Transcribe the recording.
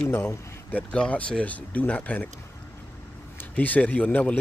You know that God says, do not panic. He said he'll never leave.